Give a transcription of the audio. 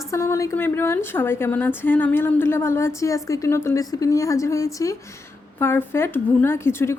আসসালামু আলাইকুম এভরিওয়ান, সবাই কেমন আছেন? আমি আলহামদুলিল্লাহ ভালো আছি। আজকে একটি নতুন রেসিপি নিয়ে হাজির হয়েছি, পারফেক্ট ভুনা খিচুড়ি।